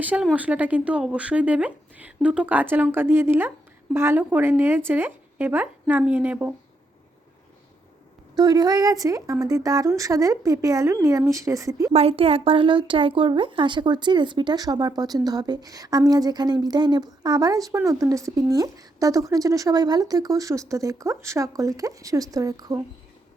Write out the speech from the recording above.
Special মশলাটা কিন্তু অবশ্যই দেবে। দুটো কাঁচা লঙ্কা দিয়ে দিলাম, ভালো করে নেড়ে চেড়ে এবার নামিয়ে নেব। তৈরি হয়ে গেছে আমাদের দারুণ স্বাদের পেঁপে আলুর নিরামিষ রেসিপি। বাড়িতে একবার হলেও ট্রাই করবে, আশা করছি রেসিপিটা সবার পছন্দ হবে। আমি আজ এখানে বিদায় নেব, আবার আসবো নতুন রেসিপি নিয়ে। ততক্ষণের জন্য সবাই ভালো থেকো, সুস্থ থেকো, সকলকে সুস্থ রেখো।